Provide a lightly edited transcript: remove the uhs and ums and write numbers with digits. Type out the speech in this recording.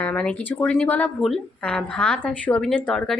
মানে কিছু করিনি বলা ভুল, ভাত আর সোয়াবিনের তরকারি।